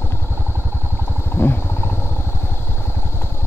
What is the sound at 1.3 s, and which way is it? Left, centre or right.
Wild animals, left.